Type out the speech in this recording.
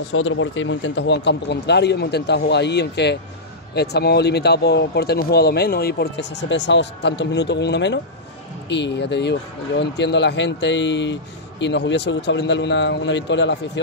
Nosotros, porque hemos intentado jugar en campo contrario, hemos intentado jugar ahí, aunque estamos limitados por tener un jugador menos y porque se hace pesado tantos minutos con uno menos. Y ya te digo, yo entiendo a la gente y nos hubiese gustado brindarle una victoria a la afición.